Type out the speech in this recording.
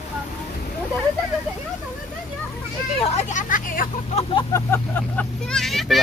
Iki ya, iki anake ya. Itu.